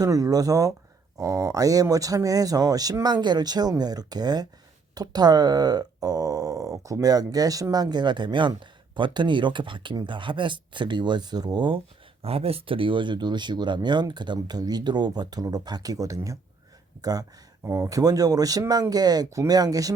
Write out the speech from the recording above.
버튼을 눌러서 IMO 참여해서 10만 개를 채우면 이렇게 total 구매한 게 10만 개가 되면 버튼이 이렇게 바뀝니다. Harvest Rewards로. Harvest Rewards 누르시고 나면 그 다음부터 withdraw 버튼으로 바뀌거든요. 그러니까 기본적으로 10만 개 구매한 게